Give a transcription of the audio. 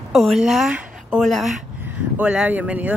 Hola, hola, hola, bienvenidos.